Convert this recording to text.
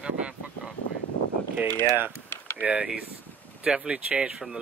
Yeah, man, fuck off, güey. Okay, yeah. Yeah, he's definitely changed from the